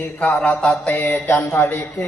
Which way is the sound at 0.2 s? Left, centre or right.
Centre.